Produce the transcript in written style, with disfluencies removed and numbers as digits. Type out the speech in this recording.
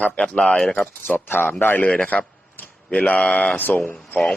ครับ add ไลน์นะครับ สอบถามได้เลยนะครับ เวลาส่งของ